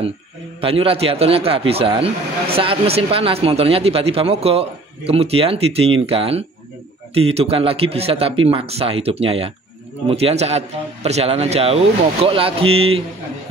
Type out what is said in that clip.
Banyu radiatornya kehabisan, saat mesin panas motornya tiba-tiba mogok, kemudian didinginkan, dihidupkan lagi bisa tapi maksa hidupnya ya. Kemudian saat perjalanan jauh mogok lagi.